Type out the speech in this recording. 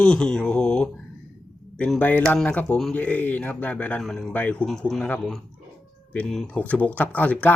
โอ้โห เป็นใบรันนะครับผมเย้นะครับได้ใบรันมาหนึ่งใบคุ้มๆนะครับผม เป็น66/99